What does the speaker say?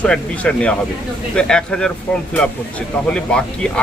Admission নেওয়া হবে, তো 1000 form fill up হচ্ছে, তাহলে বাকি।